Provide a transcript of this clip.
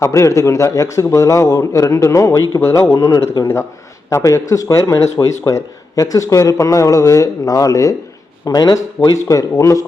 அப்படியே எடுத்துக்க வேண்டியதான். எக்ஸுக்கு பதிலாக ரெண்டுன்னும் ஒய்க்கு பதிலாக ஒன்றுன்னு எடுத்துக்க வேண்டியதான். அப்போ x square minus y square. X square பண்ணால் எவ்வளவு? 4. Minus Y square, ஒன்று.